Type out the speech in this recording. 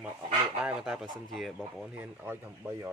មកអត់លក់ដែរប៉ុន្តែបើសិនជាបងប្អូនហ៊ានឲ្យតែ300។